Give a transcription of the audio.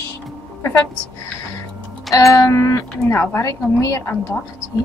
Perfect. Nou, waar ik nog meer aan dacht.